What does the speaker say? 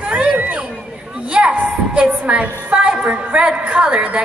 Good evening. Yes, it's my vibrant red color that